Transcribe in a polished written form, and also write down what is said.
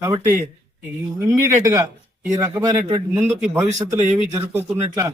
కాబట్టి ఇమ్మీడియట్ గా ఈ రకమైనటువంటి ముందుకి భవిష్యత్తులో ఏవి జరుపుకోకున్నట్ల.